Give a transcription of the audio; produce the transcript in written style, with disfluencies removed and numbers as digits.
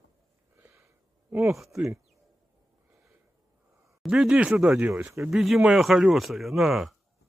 Ох ты. Беги сюда, девочка, беги, моя колесая, на.